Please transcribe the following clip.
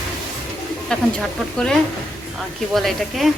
এখন ঝটপট করে কি বলে এটাকে,